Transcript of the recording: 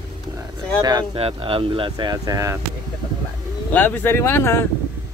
Sehat, Bang. Sehat, alhamdulillah sehat-sehat. Ketemu lagi. Lah habis dari mana?